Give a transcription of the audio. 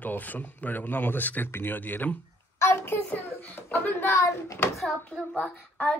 Olsun. Böyle buna motosiklet biniyor diyelim. Arkasını ama kaplumbağa.